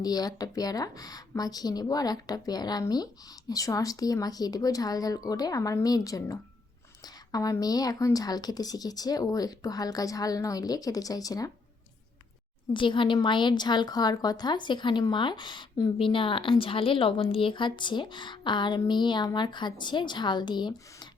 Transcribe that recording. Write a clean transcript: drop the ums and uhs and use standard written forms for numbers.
দিয়ে একটা পেয়ারা মাখিয়ে নেব, আর একটা পেয়ারা আমি সস দিয়ে মাখিয়ে দেবো ঝাল ঝাল করে আমার মেয়ের জন্য। আমার মেয়ে এখন ঝাল খেতে শিখেছে, ও একটু হালকা ঝাল নইলে খেতে চাইছে না। যেখানে মায়ের ঝাল খাওয়ার কথা সেখানে মা বিনা ঝালে লবণ দিয়ে খাচ্ছে, আর মেয়ে আমার খাচ্ছে ঝাল দিয়ে।